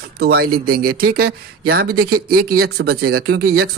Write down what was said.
तो y लिख देंगे, ठीक है। यहाँ भी देखिए एक x बचेगा क्योंकि x।